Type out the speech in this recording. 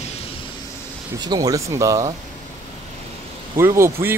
지금 시동 걸렸습니다. 볼보.